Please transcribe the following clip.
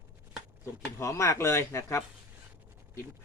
ส่งกลิ่นหอมมากเลยนะครับ กลิ่น